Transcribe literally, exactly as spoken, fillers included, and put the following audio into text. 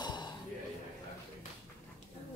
Yeah, yeah, exactly.